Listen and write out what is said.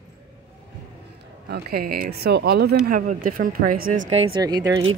Okay, so all of them have a different prices, guys. They're either